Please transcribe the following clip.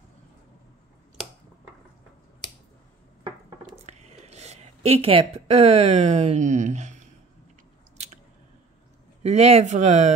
Ik heb een Lèvre.